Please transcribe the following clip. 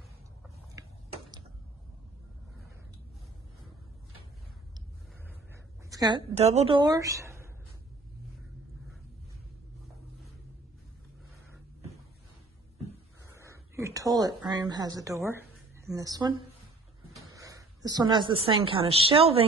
It's got double doors. Your toilet room has a door in this one. This one has the same kind of shelving.